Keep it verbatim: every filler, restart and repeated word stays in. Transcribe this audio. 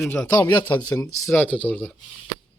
Tamam, yat hadi sen, istirahat et orada.